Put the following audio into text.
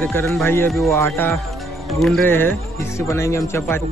करण भाई अभी वो आटा गूंद रहे हैं, इससे बनाएंगे हम चपाती।